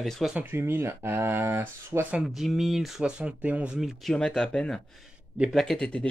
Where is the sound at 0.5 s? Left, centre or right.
Right.